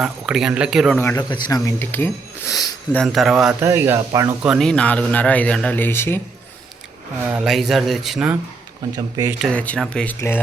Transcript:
1 గంటలకి 2 గంటలకు వచ్చినాం ఇంటికి. దాని తర్వాత ఇక పండుకొని 4:30 5 గంటలు లేచి లైజర్ తెచ్చిన, కొంచెం పేస్ట్ తెచ్చిన, పేస్ట్ లేదా.